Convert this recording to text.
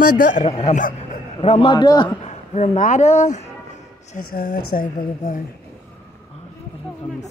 Ramada. Ramada. Ramada. Sa.